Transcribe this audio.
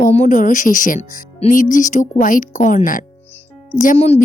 Pomodoro session, নির্দিষ্ট quite corner, যেমন।